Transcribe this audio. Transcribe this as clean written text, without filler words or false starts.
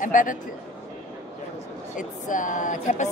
Embedded its capacity.